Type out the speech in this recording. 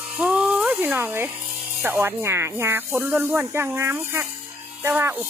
โอ้ยพี่น้องเอ้ยสะออนหญ้าหญ้าคนล้วนๆจ้างามค่ะ แต่ว่าอุ